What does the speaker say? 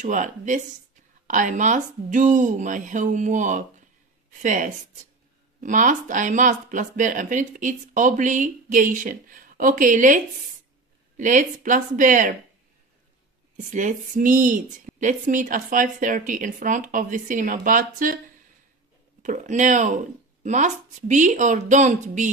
This I must do my homework fast. Must, I must plus bare infinitive, it's obligation. Okay, let's plus verb. It's let's meet. Let's meet at 5:30 in front of the cinema, but no, must be or don't be.